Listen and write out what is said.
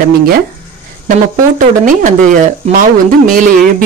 ஆரம்பிங்க. நம்ம போட்ட உடனே அந்த மாவு வந்து மேலே எழும்பி.